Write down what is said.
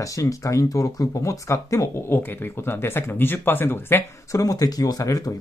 新規会員登録クーポンも使っても OK ということなんで、さっきの20%オフですね。それも適用されるという。